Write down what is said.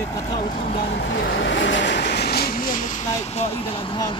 ܩܐ ܬܘܬ ܗܡ ܕܐܢܝ ܐܬܝܐ ܐܝܕ ܠܝ ܡܬܠܝ ܩܐ ܥܐܕܐ الأضحى.